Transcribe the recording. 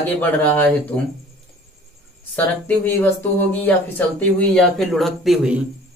आगे बढ़ रहा है तो सरकती हुई वस्तु होगी या फिसलती हुई या फिर लुढ़कती हुई?